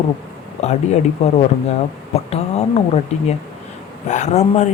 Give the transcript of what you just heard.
ஒரு அடி அடிப்பார் வருங்க, பட்டார்னு ஒரு அடிங்க, வேற மாதிரி.